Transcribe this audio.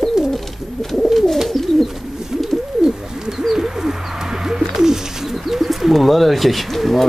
Bunlar erkek. Bunlar